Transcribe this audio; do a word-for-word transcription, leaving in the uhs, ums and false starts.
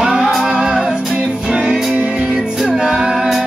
Hearts be free tonight.